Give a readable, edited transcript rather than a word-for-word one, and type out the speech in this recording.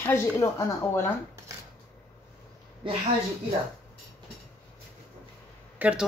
بحاجة له أنا أولا بحاجة إلى كرتون.